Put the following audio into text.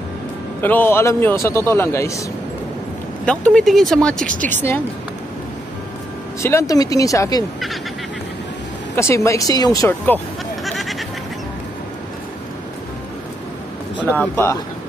Pero alam nyo, sa totoo lang guys, hindi ako tumitingin sa mga chicks-chicks na yan. Sila ang tumitingin sa akin. Kasi maiksi yung short ko. Wala pa.